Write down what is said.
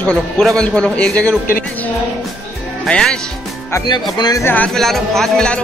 खोलो पूरा बंद खोलो, एक जगह रुक के नहीं। अयांश अपने अपने से हाथ मिला लो, हाथ मिला लो।